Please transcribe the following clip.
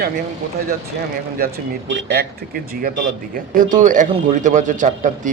আমি এখন কোথায় যাচ্ছি? আমি এখন যাচ্ছি মিরপুর 1 থেকে জিগাতলার দিকে। যেহেতু এখন ঘড়িতে বাজে 4:30,